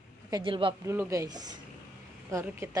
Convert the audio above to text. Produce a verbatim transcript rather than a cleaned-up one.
Pakai jilbab dulu guys, baru kita.